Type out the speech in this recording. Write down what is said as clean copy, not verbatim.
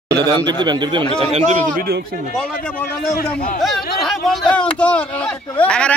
টিপ দিবেন, টিপ দিবেন, ভিডিও। বলটা দে, বলটা লে উড়ামু। অন্তর।